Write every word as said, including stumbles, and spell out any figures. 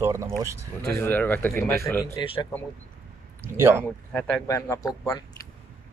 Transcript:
Csatorna most. tízezer megtekintés fölött. Megtekintések amúgy Ja. elmúlt hetekben, napokban.